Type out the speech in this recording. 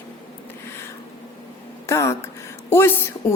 Так, ось.